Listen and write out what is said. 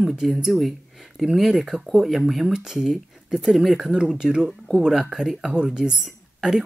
Mugenzi we rimwereka ko yamuhemukiye, ndetse rimwereka n'urugero rw'uburakari aho rugeze. Ariko.